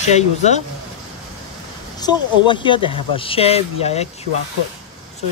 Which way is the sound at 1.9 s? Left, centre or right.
Centre.